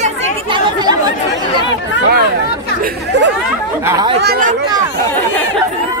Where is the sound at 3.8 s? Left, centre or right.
Centre.